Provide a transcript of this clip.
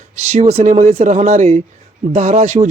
शिवसेनेमध्येच राहणारे धाराशिव.